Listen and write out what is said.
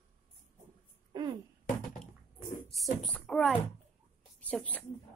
Subscribe. Subscribe.